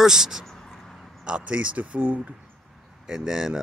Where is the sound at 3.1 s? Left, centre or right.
Centre.